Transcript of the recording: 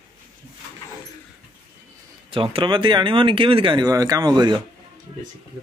ଯନ୍ତ୍ରପାତି ଆଣିବନି, କେମିତି କାମ କରିବ?